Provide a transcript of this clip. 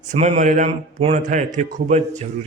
સમય મર્યાદા પૂર્ણ થાય તે ખૂબ જ જરૂરી.